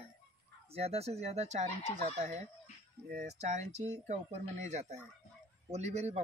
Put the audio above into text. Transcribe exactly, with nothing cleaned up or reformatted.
ज़्यादा से ज़्यादा चार इंची जाता है, चार इंची का ऊपर में नहीं जाता है। ओलीबेरी।